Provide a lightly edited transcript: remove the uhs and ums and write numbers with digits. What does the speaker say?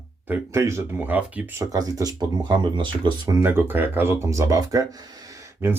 tejże dmuchawki. Przy okazji też podmuchamy w naszego słynnego kajakarza tą zabawkę. Więc